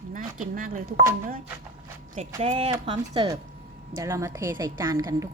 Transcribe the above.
น่ากินมากเลยทุกคนเลย เสร็จแล้วพร้อมเสิร์ฟ เดี๋ยวเรามาเทใส่จานกันทุก